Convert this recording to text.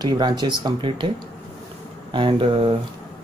Three branches completed, and.